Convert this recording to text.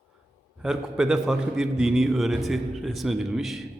Her kubbede farklı bir dini öğreti resmedilmiş.